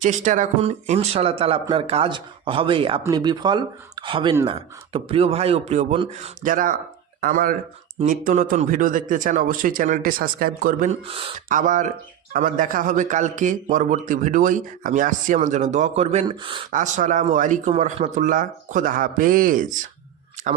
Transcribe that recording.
চেষ্টা রাখুন, ইনশাআল্লাহ তাআলা আপনার কাজ হবেই, আপনি বিফল হবেন না। তো প্রিয় ভাই ও প্রিয় বোন, যারা আমার নিত্য নতুন ভিডিও দেখতে চান অবশ্যই চ্যানেলটি সাবস্ক্রাইব করবেন। আবার আমার দেখা হবে কালকে পরবর্তী ভিডিওই, আমি আসছি, আমার জন্য দোয়া করবেন। আসসালামু আলাইকুম রহমতুল্লাহ, খোদা হাফেজ।